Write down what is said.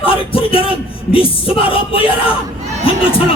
말을 들으면 미스바로 모여라 한 것처럼.